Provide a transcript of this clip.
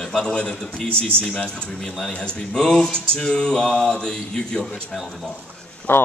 By the way, the PCC match between me and Lanny has been moved to the Yu-Gi-Oh! Bridge panel tomorrow.